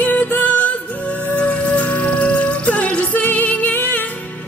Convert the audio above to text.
Hear those bluebirds singing.